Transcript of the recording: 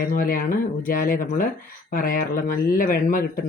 പോലെയാണ് ഉജാല നമ്മൾ പറയാറുള്ളത്. നല്ല വെണ്മ കിട്ടുന്ന.